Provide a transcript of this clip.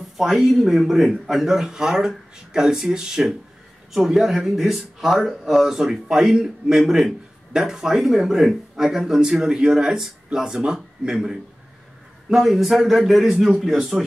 Fine membrane under hard calcareous shell. So we are having this fine membrane. That fine membrane I can consider here as plasma membrane. Now inside that there is nucleus. So